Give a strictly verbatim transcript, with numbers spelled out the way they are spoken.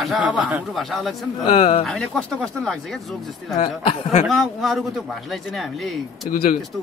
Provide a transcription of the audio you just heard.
भाषा अब हाम्रो भाषा अलग छ नि त, हामीले कस्तो कस्तो लाग्छ क्या, जोक जस्तै लाग्छ। तर उहाँ उहाँहरूको त्यो भाषालाई चाहिँ हामीले त्यस्तो।